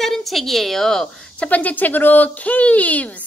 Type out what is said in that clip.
다른 책이에요. 첫 번째 책으로 Caves.